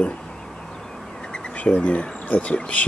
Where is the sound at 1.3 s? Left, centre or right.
Left.